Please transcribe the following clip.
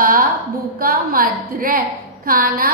भूखा मत रह, खाना।